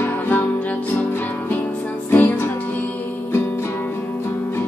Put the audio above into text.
Jag har vandrat som en vilsen stenstaty.